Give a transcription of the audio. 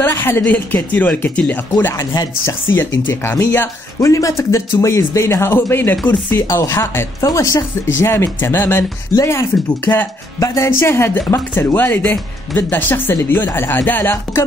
صراحة لدي الكثير والكثير لأقول عن هذه الشخصية الانتقامية واللي ما تقدر تميز بينها وبين كرسي أو حائط، فهو شخص جامد تماما لا يعرف البكاء بعد أن شاهد مقتل والده ضد الشخص الذي يدعى العدالة.